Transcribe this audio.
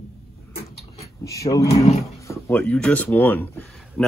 And show you what you just won.